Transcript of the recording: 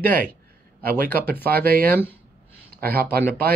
Day. I wake up at 5 a.m. I hop on the bike.